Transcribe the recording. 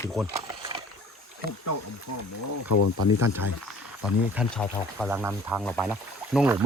ทุกคน พวกเจ้าอำพ่อหมอ ครับผมตอนนี้ท่านชายเขากำลังนำทางเราไปนะน้องหลง